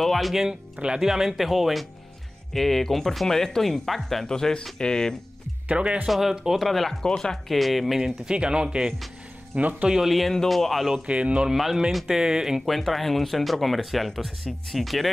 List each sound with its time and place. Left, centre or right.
0.0 s speech: centre
0.4 s speech: centre
5.7 s speech: right
6.0 s speech: centre
6.6 s speech: centre
8.0 s speech: centre
9.6 s speech: right
9.8 s speech: centre
11.1 s speech: right
11.4 s speech: centre
12.2 s speech: centre
12.6 s speech: centre